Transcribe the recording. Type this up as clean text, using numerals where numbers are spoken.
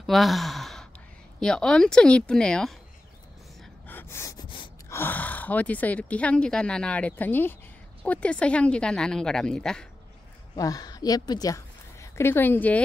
와, 이 엄청 이쁘네요. 어디서 이렇게 향기가 나나 그랬더니 꽃에서 향기가 나는 거랍니다. 와, 예쁘죠? 그리고 이제